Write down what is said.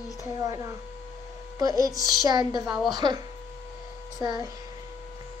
UK right now. But it's Share and Devour. So.